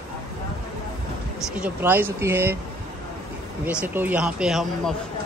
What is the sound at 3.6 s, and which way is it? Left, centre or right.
Speech, centre.